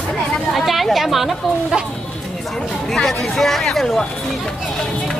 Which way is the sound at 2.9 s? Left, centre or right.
Centre.